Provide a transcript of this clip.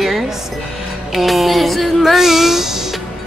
And this is mine.